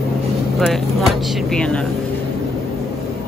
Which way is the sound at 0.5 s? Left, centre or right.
Centre.